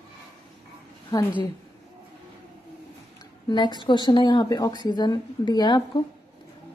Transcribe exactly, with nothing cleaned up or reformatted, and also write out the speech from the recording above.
हाँ जी, next question है, यहाँ पे ऑक्सीजन दिया है आपको।